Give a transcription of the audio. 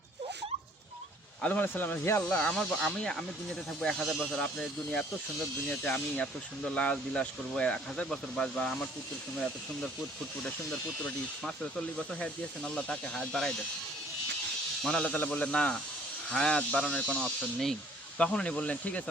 আদম আলাইহিস সালাম, হে আল্লাহ, আমি দুনিয়াতে থাকবো 1000 বছর, আপনার দুনিয়া এত সুন্দর দুনিয়াতে আমি এত সুন্দর লাল বিলাস করবো, 1000 বছর বাঁচবো, আমার পুত্র সুন্দর এত সুন্দর ফুটফুটে সুন্দর পুত্রটি মাত্র 40 বছর হায়াত দিয়েছেন, আল্লাহ তাকে হায়াত বাড়াই দেন। মহান আল্লাহ তাআলা বললেন, না, হায়াত বাড়ানোর কোনো অপশন নেই। তখন উনি বললেন, ঠিক আছে।